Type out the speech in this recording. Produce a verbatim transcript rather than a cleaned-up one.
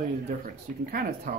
You the difference. You can kind of tell.